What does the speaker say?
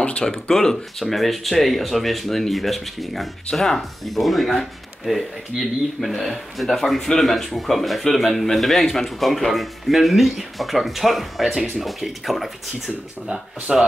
Tøj på gulvet, som jeg vil sortere i, og så vil jeg smide ind i vaskemaskinen en gang. Så her, lige vågnet en gang. Ikke lige lige, men den der fucking flyttemand skulle komme, eller flyttemand, men leveringsmand skulle komme klokken imellem 9 og klokken 12, og jeg tænker sådan, okay, de kommer nok ved 10-tiden eller sådan noget der. Og så